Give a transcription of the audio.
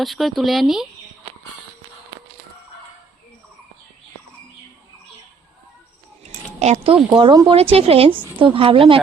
করে তুলে আনি। এত গরম পড়েছে ফ্রেন্ডস, তো ভাবলাম।